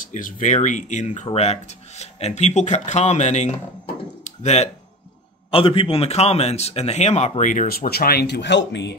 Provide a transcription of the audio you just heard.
Is very incorrect. And people kept commenting that other people in the comments and the ham operators were trying to help me.